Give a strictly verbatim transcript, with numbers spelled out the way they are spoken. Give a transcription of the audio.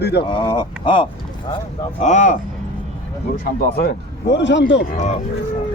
হ্যাঁ হ্যাঁ, গরু শান্ত আছে। গরু শান্ত। হ্যাঁ।